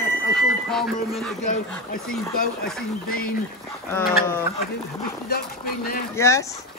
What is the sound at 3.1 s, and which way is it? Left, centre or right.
Speech, left.